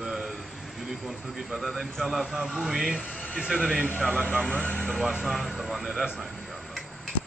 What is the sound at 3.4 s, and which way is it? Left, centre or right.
Speech, centre.